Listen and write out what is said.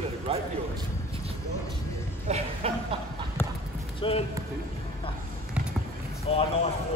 Great York. Turn. Oh, nice.